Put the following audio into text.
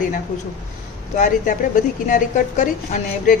નાખું છું. તો આ રીતે આપણે બધી કિનારી કટ કરી અને બ્રેડ.